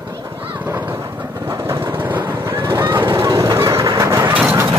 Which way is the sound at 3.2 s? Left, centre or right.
Right.